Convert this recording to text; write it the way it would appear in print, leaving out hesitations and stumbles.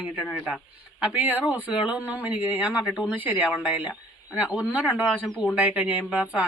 വാങ്ങിയിട്ടുണ്ട് കേട്ടോ. അപ്പോൾ ഈ റോസുകളൊന്നും എനിക്ക് ഞാൻ നട്ടിട്ടൊന്നും ശരിയാവണ്ടായില്ല. ഒന്നോ രണ്ടോ പ്രാവശ്യം പൂണ്ടായി കഴിഞ്ഞ് കഴിയുമ്പോൾ.